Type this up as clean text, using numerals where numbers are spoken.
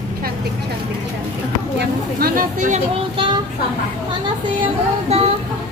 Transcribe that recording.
Cantik, cantik, cantik. Yang mana sih yang ulta? Mana sih yang ulta?